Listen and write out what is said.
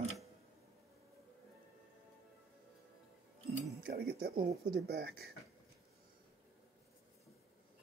Got to get that a little further back.